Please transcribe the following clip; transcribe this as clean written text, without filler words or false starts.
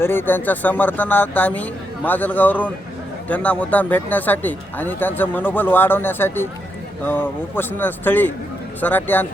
तरी त्यांच्या समर्थनार्थ आम्ही माजलगावरून त्यांना मुद्दाम भेटण्यासाठी आणि त्यांचं मनोबल वाढवण्यासाठी उपोषणस्थळी सराटी.